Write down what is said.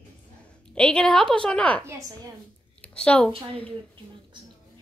Are you gonna help us or not? Yes, I am. So, I'm trying to do it dramatic.